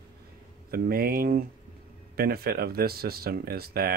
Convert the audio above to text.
The main benefit of this system is that